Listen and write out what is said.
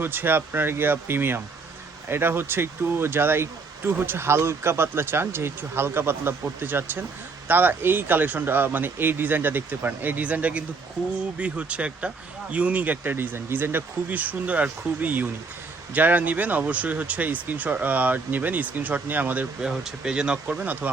হচ্ছে আপনার গিয়া প্রিমিয়াম। এটা হচ্ছে একটু যারা একটু হচ্ছে হালকা পাতলা চান, যে একটু হালকা পাতলা পড়তে চাচ্ছেন, তারা এই কালেকশনটা মানে এই ডিজাইনটা দেখতে পারেন। এই ডিজাইনটা কিন্তু খুবই হচ্ছে একটা ইউনিক একটা ডিজাইন। ডিজাইনটা খুবই সুন্দর আর খুবই ইউনিক। যারা নেবেন অবশ্যই হচ্ছে স্ক্রিনশট নেবেন, স্ক্রিনশট নিয়ে আমাদের হচ্ছে পেজে নক করবেন অথবা।